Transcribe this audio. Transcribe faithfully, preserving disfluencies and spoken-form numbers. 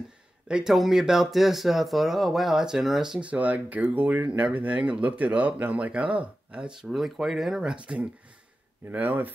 They told me about this. I thought, oh, wow, that's interesting. So I Googled it and everything and looked it up. And I'm like, oh, that's really quite interesting. You know, if